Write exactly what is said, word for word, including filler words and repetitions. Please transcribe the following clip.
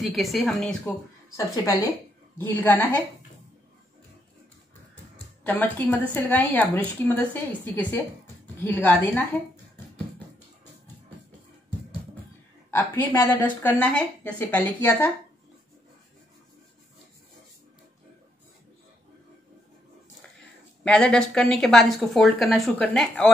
तरीके से हमने इसको सबसे पहले घी लगाना है। चम्मच की मदद से लगाएं या ब्रश की मदद से, इस तरीके से घी लगा देना है। अब फिर मैदा डस्ट करना है जैसे पहले किया था। मैदा डस्ट करने के बाद इसको फोल्ड करना शुरू करना है और।